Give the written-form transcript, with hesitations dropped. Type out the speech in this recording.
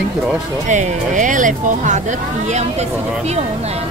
Bem grossa, ó. É, ela é forrada aqui, é um tecido Fiona.